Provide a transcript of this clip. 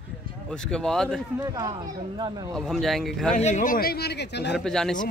उसके बाद अब हम जाएंगे घर। घर पे जाने से।